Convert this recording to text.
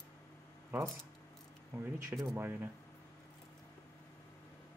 Раз, увеличили, убавили.